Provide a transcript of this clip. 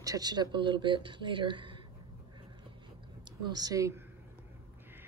Touch it up a little bit later. We'll see.